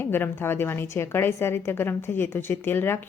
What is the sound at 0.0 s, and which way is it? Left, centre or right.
A woman's voice, left.